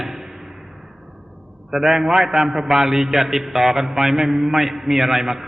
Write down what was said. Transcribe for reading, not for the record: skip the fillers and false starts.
แสดงไว้ตามพระบาลีจะติดต่อกันไปไม่มีอะไรมา